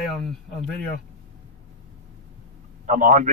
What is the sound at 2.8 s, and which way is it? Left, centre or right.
Speech, right.